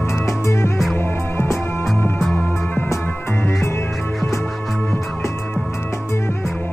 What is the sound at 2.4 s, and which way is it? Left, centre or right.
Music, left.